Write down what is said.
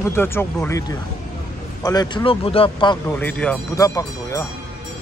བུདྡྷ་ཅོག་འགྲོ་ལེ་དུ་ཡ། ཨ་ལེ་ཁྲི་ལོ་བུདྡྷ་པཱརྐ་འགྲོ་ལེ་དུ་ཡ། བུདྡྷ་པཱརྐ་འགྲོ་ཡ།